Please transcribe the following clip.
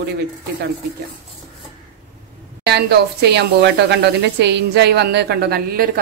കൂടി വെട്ടി തിളപ്പിക്കാം. ഞാനിത് ഓഫ് ചെയ്യാൻ പോവാട്ടോ. കണ്ടോ, അതിന്റെ ചേഞ്ചായി വന്ന് കണ്ടോ, നല്ലൊരു.